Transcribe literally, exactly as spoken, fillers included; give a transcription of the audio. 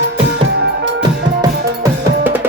(no speech)